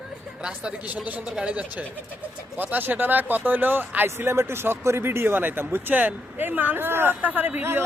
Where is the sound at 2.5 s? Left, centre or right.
Right.